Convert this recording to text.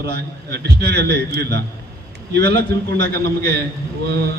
ಡಿಕ್ಷನರಿಯಲ್ಲೇ ಇರಲಿಲ್ಲ. ಇವೆಲ್ಲ ತಿಳ್ಕೊಂಡಾಗ ನಮಗೆ.